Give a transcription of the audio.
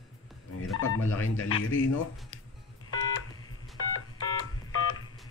Ang hirap pag malaking daliri, no?